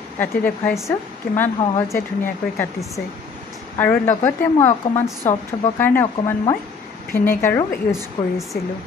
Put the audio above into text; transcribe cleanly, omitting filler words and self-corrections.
কাটি দেখুৱাইছোঁ, কিমান সহজে ধুনীয়াকৈ কাটিছে। আৰু লগতে মই অকণমান ছফ্ট হ'বৰ কাৰণে অকণমান মই ভিনেগাৰো ইউজ কৰিছিলোঁ।